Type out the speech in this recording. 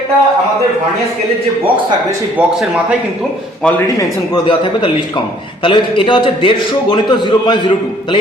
আমাদের ভার্নিয়ার স্কেলের যে বক্স থাকবে, সেই বক্সের মাথায় কিন্তু অলরেডি মেনশন করে দেওয়া থাকবে তার লিস্ট কাউন্ট। তাহলে এটা হচ্ছে 150 গণিত 0.02। তাহলে।